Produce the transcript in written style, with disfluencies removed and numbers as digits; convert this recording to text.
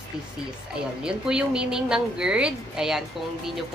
Disease. Ayan, yun po yung meaning ng GERD. Ayan, kung hindi nyo po